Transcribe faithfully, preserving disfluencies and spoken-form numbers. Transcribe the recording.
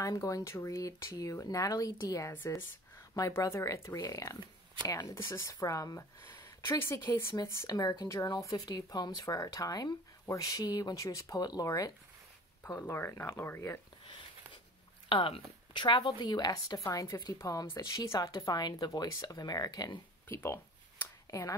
I'm going to read to you Natalie Diaz's My Brother at three A M And this is from Tracy K. Smith's American Journal, fifty Poems for Our Time, where she, when she was poet laureate, poet laureate, not laureate, um, traveled the U S to find fifty poems that she thought defined the voice of American people. And I'm